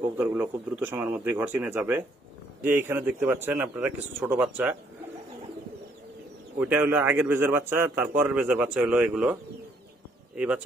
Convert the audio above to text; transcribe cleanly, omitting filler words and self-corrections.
কবুতরগুলো খুব দ্রুত সময়ের মধ্যে ঘর চিনে যাবে। যে এখানে দেখতে পাচ্ছেন আপনারা কিছু ছোট বাচ্চা, ওইটা হলো আগের বেজের বাচ্চা, তারপরের বেজের বাচ্চা হলো এগুলো। এই বাচ্চা।